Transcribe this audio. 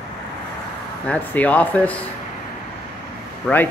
That's the office right